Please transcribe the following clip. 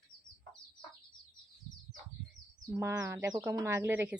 মা দেখো কেমন আগলে রেখেছে।